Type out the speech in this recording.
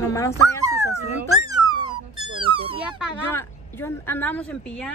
Nomás nos traía sus asuntos. Yo andábamos en pijama.